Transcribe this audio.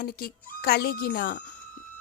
కలిగిన.